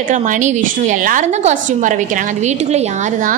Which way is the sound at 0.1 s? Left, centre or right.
Right.